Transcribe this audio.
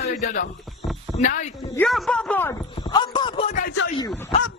No. Now you're a butt plug! A butt plug, I tell you! A